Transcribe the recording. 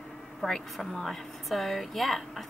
Break from life. So yeah, I